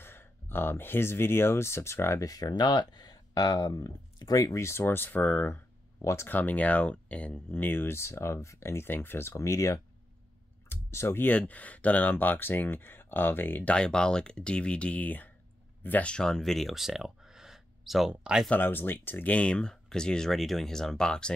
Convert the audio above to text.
His videos, subscribe if you're not. Great resource for what's coming out and news of anything physical media. So he had done an unboxing of a Diabolik DVD Vestron video sale. So I thought I was late to the game because he was already doing his unboxing.